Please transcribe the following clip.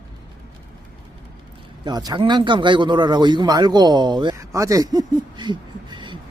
야, 장난감 가지고 놀아라고. 이거 말고. 왜 아재.